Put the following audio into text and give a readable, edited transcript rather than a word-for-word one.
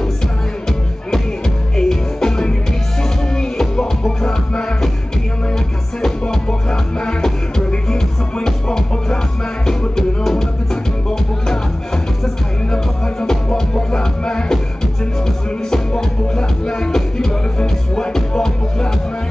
Sein. Nee, ey, denn wenn die Mix siehst du nie im Bomboclaat Mac. Nie an meiner Kasse im Bomboclaat Mac. Burger King, Subway, Bomboclaat Mac. Liebe Döner oder Pizza, kein Bomboclaat. Ist das keiner Verkäufer von Bomboclaat Mac? Bitte nicht persönlich im Bomboclaat Mac. Die Burger find ich wack, Bomboclaat Mac.